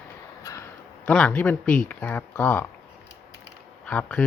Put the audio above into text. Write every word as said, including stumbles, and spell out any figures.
ด้านหลังที่เป็นปีกนะครับก็ พับขึ้น